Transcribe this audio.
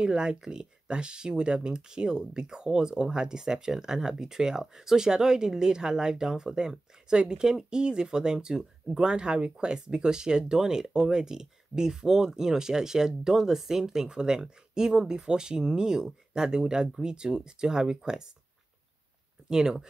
Likely that she would have been killed because of her deception and her betrayal. So she had already laid her life down for them. So it became easy for them to grant her request because she had done it already before, she had done the same thing for them, even before she knew that they would agree to her request.